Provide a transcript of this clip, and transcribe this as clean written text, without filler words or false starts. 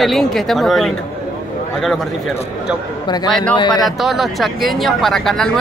El link que estamos con Manuel Inca. Acá los Martín Fierro. Chau. Para Canal 9. Bueno, para todos los chaqueños, para Canal 9.